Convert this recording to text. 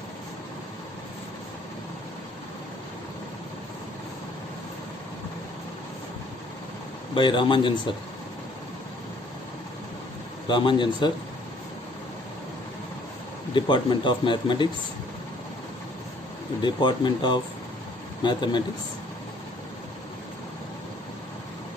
By Ramanjan sir. Ramanjan sir, Department of Mathematics, Department of Mathematics.